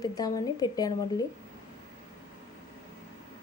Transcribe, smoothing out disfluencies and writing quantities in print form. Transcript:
చూపిద్దామని పెట్టాను మళ్ళీ.